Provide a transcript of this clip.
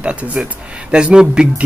That is it. There's no big deal.